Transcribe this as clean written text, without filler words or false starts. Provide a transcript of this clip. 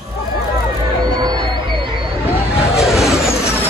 (no speech)